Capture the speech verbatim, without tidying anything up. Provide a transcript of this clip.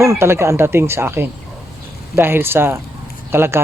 Talaga ang dating sa akin dahil sa kalagayan.